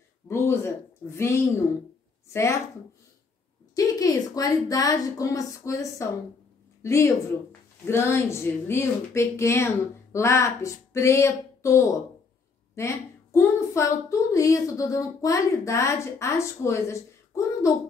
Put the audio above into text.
Blusa, vinho, certo? O que que é isso? Qualidade, como as coisas são. Livro grande, livro pequeno, lápis preto, né? Quando falo tudo isso, eu tô dando qualidade às coisas. Quando eu dou